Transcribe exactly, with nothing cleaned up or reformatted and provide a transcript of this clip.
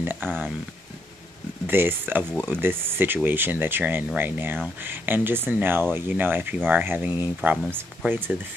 Um, this of this situation that you're in right now. And just to know, you know, if you are having any problems, pray to the